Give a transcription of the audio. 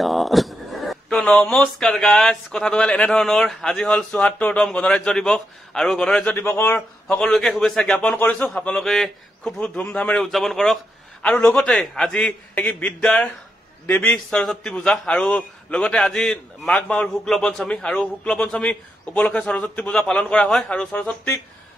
তো নমস্কাৰ গাইজ, কথাটো হ'ল এনেধৰণৰ, আজি হ'ল 74তম গণৰাজ্য দিৱস আৰু গণৰাজ্য দিৱসৰ সকলোকে শুভেচ্ছা জ্ঞাপন কৰিছো। আপোনালোকে খুব ধুমধামেৰে উদযাপন কৰক। আৰু লগতে আজি বিদ্যাৰ দেৱী সৰস্বতী পূজা আৰু লগতে আজি মাঘ মাহৰ শুক্ল পঞ্চমী আৰু শুক্ল পঞ্চমী উপলক্ষে সৰস্বতী পূজা পালন কৰা হয়। আৰু সৰস্বতীক